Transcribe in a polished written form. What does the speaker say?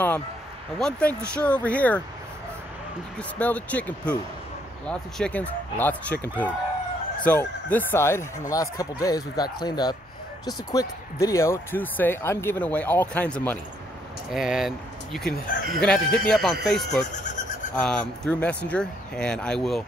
And one thing for sure over here, you can smell the chicken poo. Lots of chickens, lots of chicken poo. So this side, in the last couple days, we've got cleaned up. Just a quick video to say I'm giving away all kinds of money. And you're gonna have to hit me up on Facebook through Messenger, and I will.